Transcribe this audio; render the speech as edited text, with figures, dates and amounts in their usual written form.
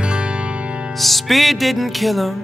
Speed didn't kill him.